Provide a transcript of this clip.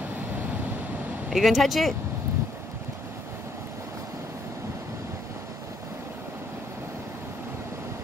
Are you going to touch it?